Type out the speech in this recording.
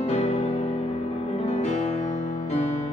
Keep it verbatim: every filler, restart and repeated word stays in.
(no speech)